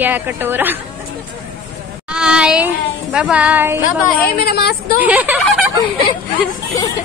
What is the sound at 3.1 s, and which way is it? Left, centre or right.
Speech, centre.